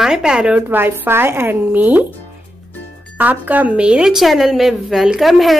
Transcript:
My parrot wifi and me. आपका मेरे channel में welcome है।